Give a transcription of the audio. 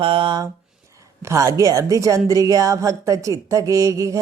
ഭാഗ്യാബ്ധിചന്ദ്രികാ ഭക്തചിത്തകേകി.